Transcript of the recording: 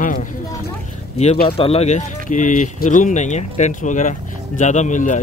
हाँ, ये बात अलग है कि रूम नहीं है, टेंट्स वगैरह ज़्यादा मिल जाएगा।